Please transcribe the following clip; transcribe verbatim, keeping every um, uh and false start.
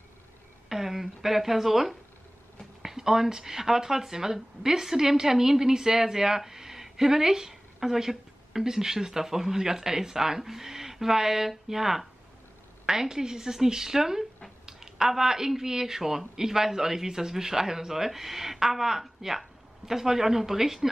Ähm, bei der Person. Und, aber trotzdem, also bis zu dem Termin bin ich sehr, sehr hibbelig. Also ich habe ein bisschen Schiss davor, muss ich ganz ehrlich sagen. Weil, ja, eigentlich ist es nicht schlimm, aber irgendwie schon. Ich weiß es auch nicht, wie ich das beschreiben soll. Aber ja, das wollte ich auch noch berichten.